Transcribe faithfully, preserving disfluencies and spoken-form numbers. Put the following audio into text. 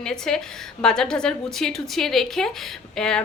এনেছে, বাজার টাজার গুছিয়ে টুছিয়ে রেখে।